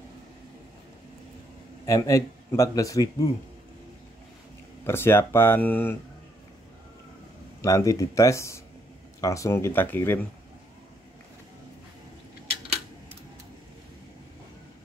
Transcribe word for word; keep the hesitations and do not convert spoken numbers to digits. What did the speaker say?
M X empat belas ribu. Persiapan nanti dites, langsung kita kirim.